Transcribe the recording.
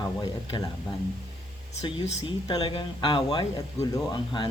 Away at kalaban. So you see, talagang away at gulo ang